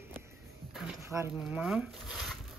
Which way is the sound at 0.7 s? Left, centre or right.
Centre.